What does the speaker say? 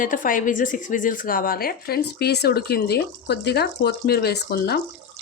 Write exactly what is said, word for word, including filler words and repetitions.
అయితే five whistles six whistles కావాలి. Friends, piece ఉడికింది. కొద్దిగా కొత్తిమీర వేసుకుందాం.